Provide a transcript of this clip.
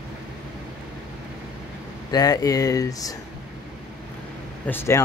That is the